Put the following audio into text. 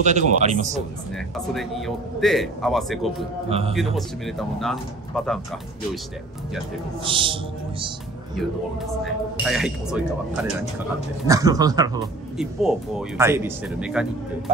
態とかもあります。そうですね。それによって合わせゴムっていうのもシミュレーターも何パターンか用意してやってる。すごいっすね。いうところですね。早いか遅いかは彼らにかかってる。なるほど、なるほど。一方、こういう整備してるメカニック、